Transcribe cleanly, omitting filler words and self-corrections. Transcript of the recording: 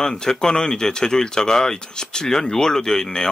제 거는 이제 제조일자가 2017년 6월로 되어 있네요.